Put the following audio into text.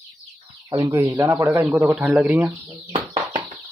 अब इनको हिलाना पड़ेगा, इनको देखो ठंड लग रही है।